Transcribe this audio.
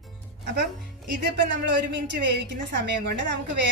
അപ്പം ഇതിപ്പം നമ്മൾ 1 മിനിറ്റ് വേവിക്കുന്ന സമയം കൊണ്ട് നമുക്ക്